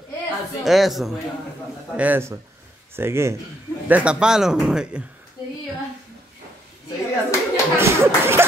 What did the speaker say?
Eso. Eso. Seguí. Destapalo. Seguí, va. Seguí así.